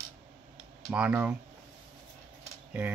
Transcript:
Mono, and